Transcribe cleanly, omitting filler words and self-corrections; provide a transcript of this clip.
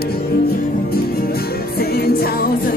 10.000.